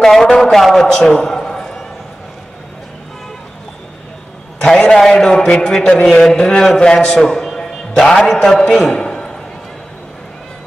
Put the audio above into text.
కావడం కావచ్చు. Thyroid, pituitary, adrenal glands దారి తప్పి.